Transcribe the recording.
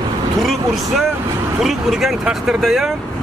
Turib ursa, turib urgan taqdirda ham.